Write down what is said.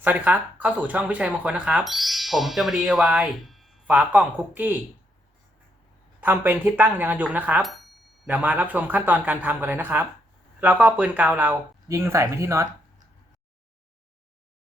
สวัสดีครับ เข้าสู่ช่องพิชัยมงคลนะครับ ผมจะมา DIY ฝากล่องคุกกี้ ทำเป็นที่ตั้งยางกันยุงนะครับ เดี๋ยวมารับชมขั้นตอนการทำกันเลยนะครับ เราก็เอาปืนกาวเรายิงใส่ไปที่น็อต